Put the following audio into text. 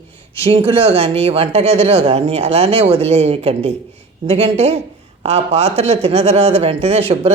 షింకులో కానీ వంటగదిలో కానీ అలానే వదిలేయకండి. ఎందుకంటే ఆ పాత్రలు తిన్న తర్వాత వెంటనే శుభ్రం.